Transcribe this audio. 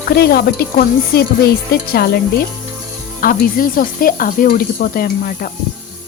కుక్కరే కాబట్టి కొంతసేపు వేయిస్తే చాలండి. ఆ విజిల్స్ వస్తే అవే ఉడికిపోతాయి అన్నమాట.